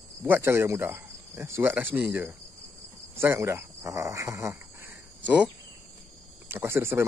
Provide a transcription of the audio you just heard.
Buat cara yang mudah. Ya, surat rasmi je. Sangat mudah. So, aku rasa dah sampai.